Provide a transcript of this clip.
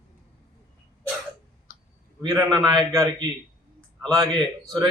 వీరన్న నాయక్ గారికి, అలాగే సురేష్.